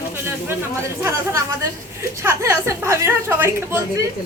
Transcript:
চলে আসবেন। আমাদের যারা যারা আমাদের সাথে আছেন ভাবিরা সবাইকে বলছি।